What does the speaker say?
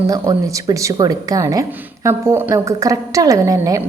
ഒന്നിച്ച് പിടിച്ച് കൊടുക്കുകയാണ്. അപ്പോൾ നമുക്ക് കറക്റ്റ് അളവിന് തന്നെ.